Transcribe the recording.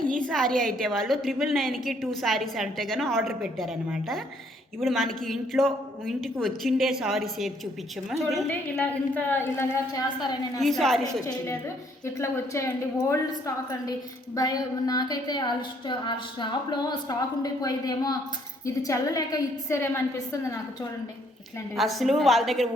ఈ సారీ అయితే వాళ్ళు 999కి 2 సారీస్ అంటే కానీ ఆర్డర్ పెట్టారనమాట. ఇప్పుడు మనకి ఇంటికి వచ్చిండే సారీస్ ఏది చూపించమా? చూడండి, ఇలా ఇంత ఇలాగా చేస్తారని నేను అసలు ఈ sarees expect చేయలేదు. ఇట్లా వచ్చాయండి. ఓల్డ్ స్టాక్ అండి. నాకైతే ఆ షాప్లో స్టాక్ ఉండిపోయేదేమో, ఇది చెల్లలేక ఇచ్చారేమో అనిపిస్తుంది నాకు. చూడండి ఇట్లాంటివి. అసలు వాళ్ళ దగ్గర.